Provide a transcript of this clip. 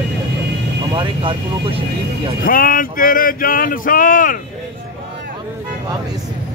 हमारे कारकुनों को शहीद किया गया। खान तेरे जान सार। हम इस।